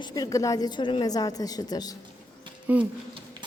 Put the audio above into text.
Bir gladyatörün mezar taşıdır.